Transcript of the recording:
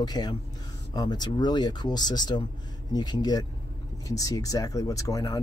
Cam. It's really a cool system, and you can see exactly what's going on.